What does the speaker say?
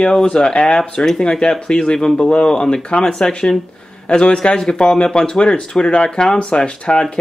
Apps, or anything like that, please leave them below on the comment section. As always, guys, you can follow me up on Twitter. It's twitter.com/toddk.